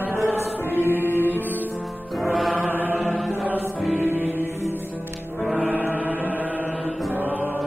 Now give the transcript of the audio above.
Us peace, grant us peace, grant us.